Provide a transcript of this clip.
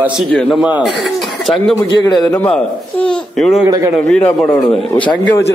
பசிக்கும் என்னம்மா? சங்கம் முக்கியம் கிடையாது என்னம்மா? இவ்வளவு கிடக்கான வீணா போடணும். சங்கம் வச்சு.